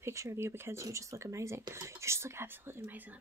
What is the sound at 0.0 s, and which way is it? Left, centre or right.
Speech, right.